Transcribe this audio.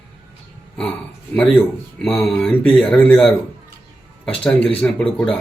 మరియు మా ఎంపీ అరవింద్ గారు ఫస్ట్ టైం గెలిచినప్పుడు కూడా.